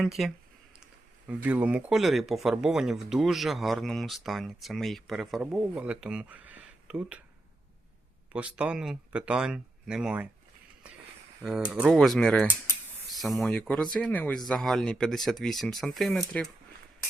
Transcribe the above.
В білому кольорі пофарбовані в дуже гарному стані. Це ми їх перефарбовували, тому тут по стану питань немає. Розміри самої корзини, ось загальні 58 см.